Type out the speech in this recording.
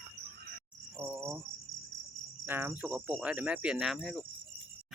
อ๋อ น้ำสกปรกแล้วเดี๋ยวแม่เปลี่ยนน้ำให้ลูก